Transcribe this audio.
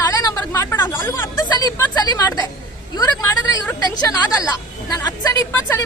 ಹಳೆ ನಂಬರ್ಗೆ ಮಾಡ್ಬೇಡ ಅಂದ್ರೆ ಅಲ್ಲಿಗೂ 10 ಸಲ 20 ಸಲ ಮಾಡಿದೆ. ಇವ್ರಿಗೆ ಮಾಡಿದ್ರೆ ಇವ್ರಿಗೆ ಟೆನ್ಷನ್ ಆಗಲ್ಲ. ನಾನು 10 ಸಲ 20 ಸಲ.